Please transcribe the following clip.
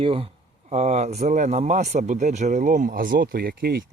А зелена маса буде джерелом азоту, який